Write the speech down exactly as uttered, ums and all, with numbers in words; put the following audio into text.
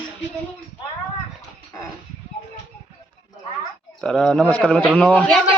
तर नमस्कार मित्रांनो.